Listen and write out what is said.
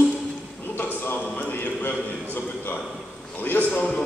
Ну так само, в мене є певні запитання. Але я ставлю.